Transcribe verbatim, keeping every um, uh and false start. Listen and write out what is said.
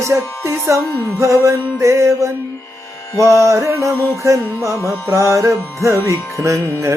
ശക്തി സംഭവൻ ദേവൻ വാരണമുഖൻ മമ പ്രാരബ്ധ വിഘ്നങ്ങൾ.